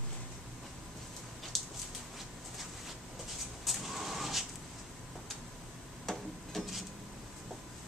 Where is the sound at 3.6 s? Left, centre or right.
Centre.